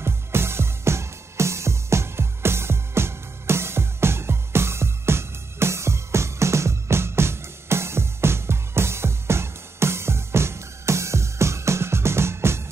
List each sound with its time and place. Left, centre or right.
0.0 s music: right